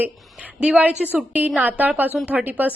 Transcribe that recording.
दिवाळीची सुट्टी, नाताळपासून 31st.